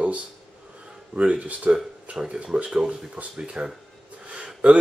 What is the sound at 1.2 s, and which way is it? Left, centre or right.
Speech, right.